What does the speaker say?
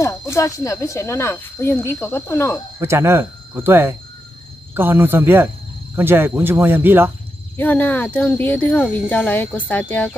Cô tôi xin ở bên trên nó nè, tôi hiện biết có cái tôi nó. Tôi chả nợ, của tôi có họ nuôi zombie, con trẻ cũng chỉ mua biết lo. Giờ nè, tôi biết tôi họ vì cho lại cô sao.